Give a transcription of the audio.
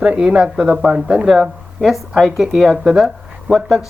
ಏನಾಗ್ತದಪ್ಪ ಅಂತಂದ್ರೆ ಎಸ್, ಆಯ್ಕೆ ಎ ಆಗ್ತದ. ಒತ್ತಕ್ಷರ.